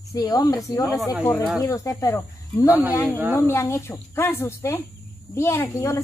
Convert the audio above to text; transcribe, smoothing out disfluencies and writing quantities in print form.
Sí, hombre, si yo les he corregido a usted, pero no me han hecho caso usted. Viera que yo les